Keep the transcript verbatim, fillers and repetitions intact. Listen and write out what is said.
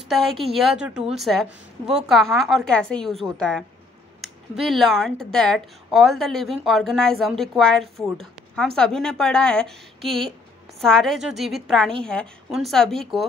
है कि यह जो टूल्स है वो कहाँ और कैसे यूज़ होता है। We learn that all the living organism require food. हम सभी ने पढ़ा है कि सारे जो जीवित प्राणी हैं उन सभी को।